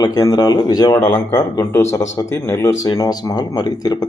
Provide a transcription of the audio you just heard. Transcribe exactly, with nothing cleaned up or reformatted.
కేంద్రాలు విజయవాడ అలంకార్, గుంటూరు సరస్వతి, నెల్లూరు శ్రీనివాస మహల్ మరియు తిరుపతి.